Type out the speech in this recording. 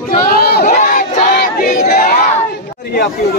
ये आपकी।